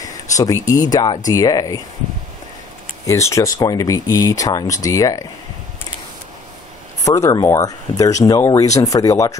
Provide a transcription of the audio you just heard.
So the E dot dA is just going to be E times dA. Furthermore, there's no reason for the electric